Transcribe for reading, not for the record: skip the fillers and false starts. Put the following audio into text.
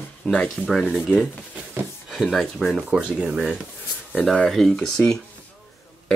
Nike branding again. Nike brand, of course, again, man. And here you can see.